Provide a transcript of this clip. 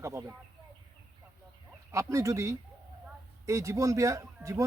পাবেন। আপনি যদি এই জীবন